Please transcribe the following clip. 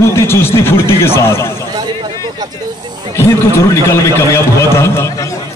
बहुत ही चुस्ती फुर्ती के साथ गेंद को जरूर निकालने में कामयाब हुआ था।